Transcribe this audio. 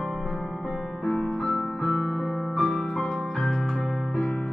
(no speech)